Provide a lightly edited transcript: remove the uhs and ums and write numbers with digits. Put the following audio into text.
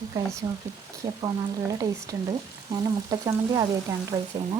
കഴിച്ച് നോക്കിയപ്പോൾ നല്ല ടേസ്റ്റ് ഉണ്ട്. ഞാൻ മുട്ടച്ചമ്മന്തി ആദ്യമായിട്ടാണ് ട്രൈ ചെയ്യുന്നത്.